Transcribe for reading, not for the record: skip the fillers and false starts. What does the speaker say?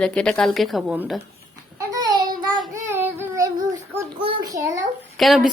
এটা কালকে খাবো আমরা। বিস্কুটগুলো খেয়ে নাও। কেন?